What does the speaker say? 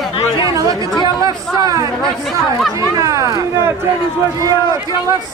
Gina, look at your left side. Left side, Gina. Gina, turn this way. Gina, look to your left.